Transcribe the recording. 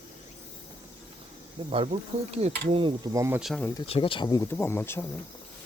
근데 말벌 포획기에 들어오는 것도 만만치 않은데 제가 잡은 것도 만만치 않아요.